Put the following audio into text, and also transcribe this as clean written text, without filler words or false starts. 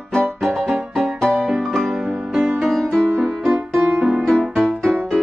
(no speech)